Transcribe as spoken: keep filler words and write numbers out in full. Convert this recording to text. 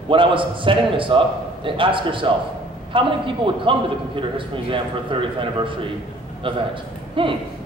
When I was setting this up, ask yourself, how many people would come to the Computer History Museum for a thirtieth anniversary event? Hmm.